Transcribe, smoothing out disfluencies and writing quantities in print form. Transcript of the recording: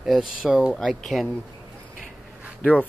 is so I can do a